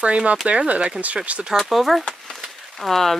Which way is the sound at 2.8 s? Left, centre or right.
Centre.